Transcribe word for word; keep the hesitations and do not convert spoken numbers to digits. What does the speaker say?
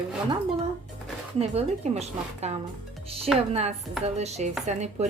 Вона була невеликими шматками. Ще в нас залишився непорізаний.